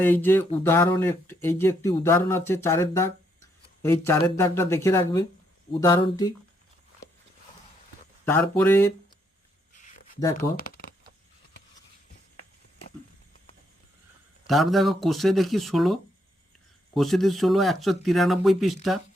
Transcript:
এই যে উদাহরণ, এই যে একটি উদাহরণ আছে চারের দাগ, এই চারের দাগটা দেখে রাখবে উদাহরণটি। তারপরে দেখো, তারপর দেখো কোষে দেখি 16, কোষে দেখি 16 193 পৃষ্ঠা।